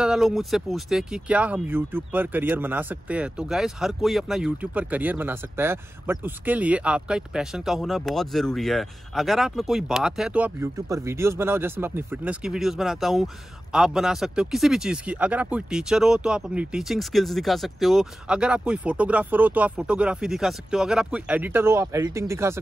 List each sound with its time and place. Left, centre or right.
0.0 s speech: centre